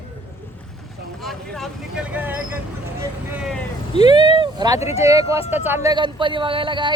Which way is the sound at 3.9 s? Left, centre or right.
Left.